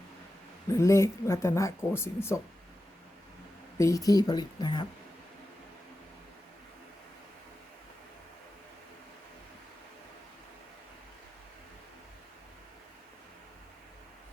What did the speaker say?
หรือเลขรัตนโกสินทร์ศก ปีที่ผลิตนะครับ